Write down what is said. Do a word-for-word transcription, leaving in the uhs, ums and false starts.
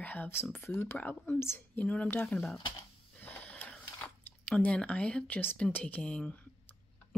Have some food problems, you know what I'm talking about. And then I have just been taking